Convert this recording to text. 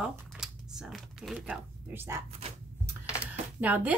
So there you go. There's that. Now this